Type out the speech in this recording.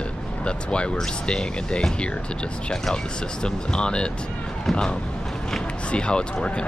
That's why we're staying a day here, to just check out the systems on it, see how it's working.